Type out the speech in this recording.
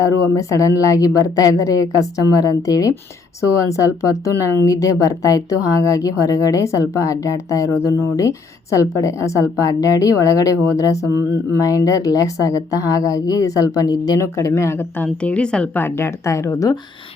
ಯಾರು ಒಮ್ಮೆ ಸಡನ್ಲಾಗಿ ಬರ್ತಾ ಇದ್ದಾರೆ ಕಸ್ಟಮರ್ ಅಂತೇಳಿ. ಸೊ ಒಂದು ಸ್ವಲ್ಪ ಹೊತ್ತು ನನಗೆ ನಿದ್ದೆ ಬರ್ತಾಯಿತ್ತು. ಹಾಗಾಗಿ ಹೊರಗಡೆ ಸ್ವಲ್ಪ ಅಡ್ಡಾಡ್ತಾ ಇರೋದು ನೋಡಿ. ಸ್ವಲ್ಪ ಸ್ವಲ್ಪ ಅಡ್ಡಾಡಿ ಒಳಗಡೆ ಹೋದ್ರೆ ಮೈಂಡ್ ರಿಲ್ಯಾಕ್ಸ್ ಆಗುತ್ತೆ. ಹಾಗಾಗಿ ಸ್ವಲ್ಪ ನಿದ್ದೆನೂ ಕಡಿಮೆ ಆಗುತ್ತಾ ಅಂತೇಳಿ ಸ್ವಲ್ಪ ಅಡ್ಡಾಡ್ತಾ ಇರೋದು.